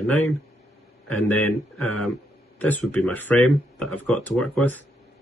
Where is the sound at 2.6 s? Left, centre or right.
Centre.